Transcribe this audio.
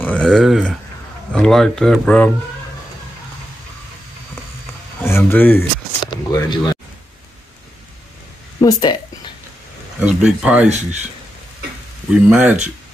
Yeah, I like that, bro. Indeed. I'm glad you like. What's that? That's Big Pisces. We magic.